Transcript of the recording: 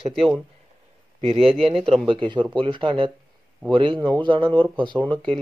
येऊन फिर्यादी यांनी त्र्यंबकेश्वर पोलीस ठाण्यात वरील 9 जणांवर फसवणूक केली.